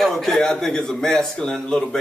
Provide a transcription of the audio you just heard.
Okay, I think it's a masculine little baby.